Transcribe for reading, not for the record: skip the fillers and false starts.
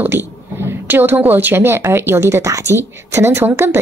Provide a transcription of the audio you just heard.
力。只有通过全面而有力的打击，才能从根本。